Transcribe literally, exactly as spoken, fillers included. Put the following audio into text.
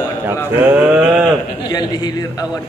Cakep. Hujan di hilir awan.